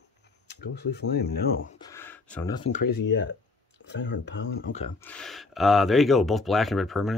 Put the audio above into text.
Ghostly Flame, no. So nothing crazy yet. Fyndhorn Pollen, okay. There you go, both black and red permanent.